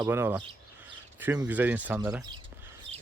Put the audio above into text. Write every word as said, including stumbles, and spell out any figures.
Abone olan tüm güzel insanlara.